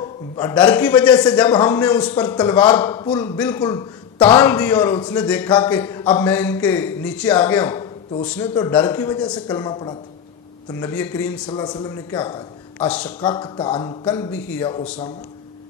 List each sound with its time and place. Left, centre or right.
0.4 s a man's voice: centre
4.4 s a man's voice: centre
11.5 s a man's voice: centre
13.3 s a man's voice: centre